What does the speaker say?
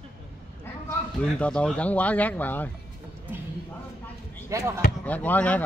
Lương tô trắng quá gác bạn ơi. Gác quá hả? Gác quá gác.